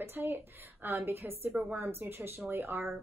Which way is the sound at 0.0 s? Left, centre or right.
Right.